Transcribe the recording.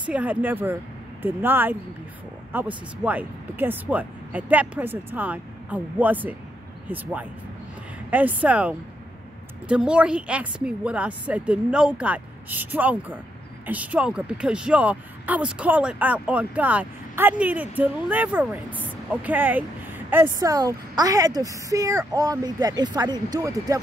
See, I had never denied him before. I was his wife. But guess what? At that present time, I wasn't his wife. And so the more he asked me what I said, the no got stronger and stronger because, y'all, I was calling out on God. I needed deliverance, okay? And so I had the fear on me that if I didn't do it, the devil